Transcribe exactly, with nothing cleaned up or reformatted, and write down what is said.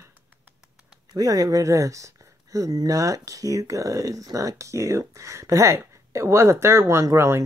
We gotta get rid of this. This is not cute, guys. It's not cute. But hey, it was a third one growing.